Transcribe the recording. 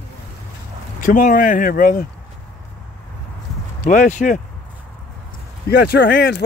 Come on around here, brother. Bless you. You got your hands full.